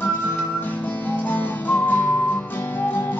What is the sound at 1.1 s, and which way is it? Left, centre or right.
Music, left.